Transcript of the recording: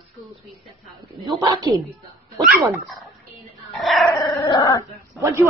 You're barking. What do you want? What do you